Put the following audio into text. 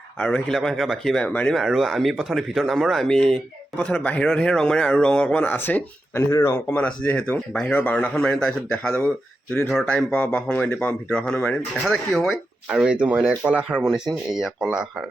আৰু সেইখিনি অকণমান সেনেকৈ বাকী মাৰিম। আৰু আমি পথাৰৰ ভিতৰত নামাৰোঁ, আমি পথাৰৰ বাহিৰতহে ৰং মাৰিম। আৰু ৰং অকণমান আছে, মানে সেইটো ৰং অকণমান আছে যিহেতু বাহিৰৰ বাৰান্দাখন মাৰিম। তাৰপিছত দেখা যাব, যদি ধৰ টাইম পাওঁ বা সময় দি পাওঁ, ভিতৰখনো মাৰিম। দেখা যাক কি হয়। আৰু এইটো মইনাই কলাখাৰ বনাইছে, এয়া কলাখাৰ।